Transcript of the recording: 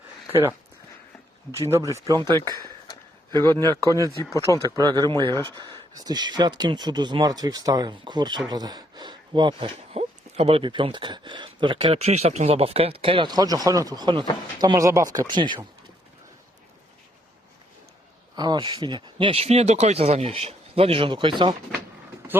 Kera. Dzień dobry w piątek. Tygodnia koniec i początek, bo jak rymuję, wiesz. Jesteś świadkiem cudu, zmartwychwstałem. Kurczę, blade. Łapę. Albo lepiej piątkę. Dobra, Kera, przynieś tam tą zabawkę. Kera, chodź, chodź tu, chodź tu. Tam masz zabawkę, przynieś ją. A, świnie. Nie, świnie do końca zanieś. Zanieś ją do końca.